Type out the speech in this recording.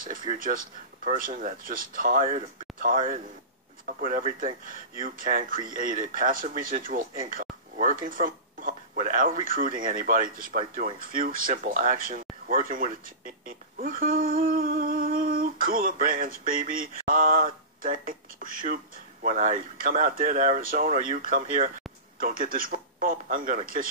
If you're just a person that's just tired of being tired and up with everything, you can create a passive residual income working from home without recruiting anybody, just by doing few simple actions, working with a team. Woohoo! Kula Brands, baby. Thank you. Shoot. When I come out there to Arizona, or you come here, don't get this wrong, I'm going to kiss